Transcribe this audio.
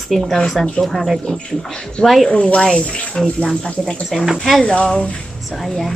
16,280. Why oh why? Wait lang, pakita ko sa inyo. Hello! So, ayan.